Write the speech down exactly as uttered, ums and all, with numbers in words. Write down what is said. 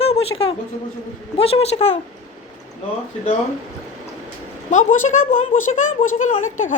বসে খাও, বসে বসে বসে। বসে বসে খাও। No, sit down. মা, বসে খাও, বম, বসে খাও, বসে খেলে অনেকটা খাও।